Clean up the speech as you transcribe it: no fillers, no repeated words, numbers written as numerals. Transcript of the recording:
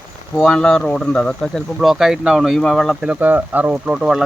പോകാനുള്ള റോഡുണ്ട്. അതൊക്കെ ചിലപ്പോൾ ബ്ലോക്കായിട്ടുണ്ടാവണം. ഈ വെള്ളത്തിലൊക്കെ ആ റോട്ടിലോട്ട് വെള്ളം.